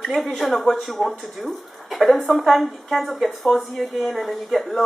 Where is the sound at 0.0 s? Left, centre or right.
Centre.